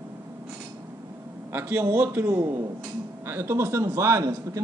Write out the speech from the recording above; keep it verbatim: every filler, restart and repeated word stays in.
Aqui é um outro... Eu estou mostrando várias, porque